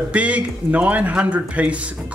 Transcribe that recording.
A big 900 piece